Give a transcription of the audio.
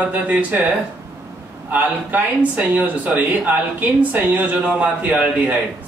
પદ્ધતિ છે આલ્કાઇન સંયોજન, સોરી, આલ્કિન સંયોજનોમાંથી આલ્ડીહાઇડ.